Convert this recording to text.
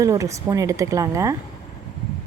ஒரு ஸ்பூன் எடுத்துக்கலாங்க.